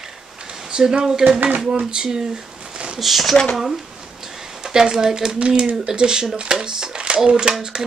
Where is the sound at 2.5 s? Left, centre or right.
Right.